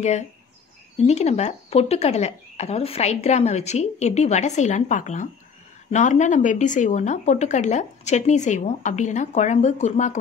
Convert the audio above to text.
இன்றைக்கி நம்ம பொட்டுக்கடலை, அதாவது ஃப்ரைட் கிராமை வச்சு எப்படி வடை செய்யலான்னு பார்க்கலாம். நார்மலாக நம்ம எப்படி செய்வோம்னா பொட்டுக்கடலை சட்னி செய்வோம், அப்படி இல்லைன்னா குழம்பு குருமாக்கு.